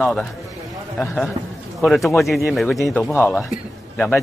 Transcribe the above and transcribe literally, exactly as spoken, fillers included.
闹的，或者中国经济、美国经济都不好了，两败。